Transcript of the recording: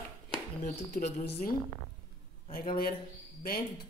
No meu trituradorzinho. Aí, galera, bem.